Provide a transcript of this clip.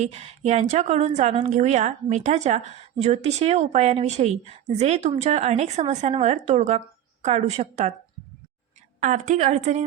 यांच्याकडून जाणून घेऊया मिठाच्या ज्योतिषीय उपायांविषयी, जे तुमच्या अनेक समस्यांवर तोडगा काढू शकतात. आर्थिक अडचणी.